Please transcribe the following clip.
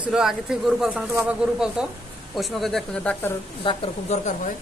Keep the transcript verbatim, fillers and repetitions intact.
ছিল আগে থেকে গরু পালতাম, তো বাবা গরু পালতো, ওই সময় দেখতাম যে ডাক্তার ডাক্তার খুব দরকার হয়।